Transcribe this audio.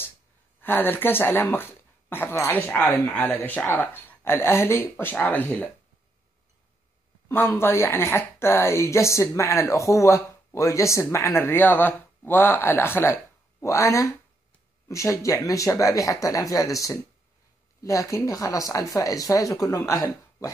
هذا الكاس الآن محطوط على شعار معالقة، شعار الأهلي وشعار الهلال. منظر يعني حتى يجسد معنى الأخوة ويجسد معنى الرياضة والأخلاق. وأنا مشجع من شبابي حتى الآن في هذا السن، لكني خلاص الفائز فائز وكلهم أهل.